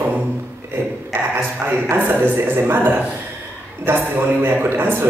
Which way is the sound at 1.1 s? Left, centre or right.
Right.